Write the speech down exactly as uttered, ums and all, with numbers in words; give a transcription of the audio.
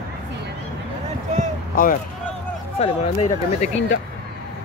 A ver, sale Morandeira que mete quinta.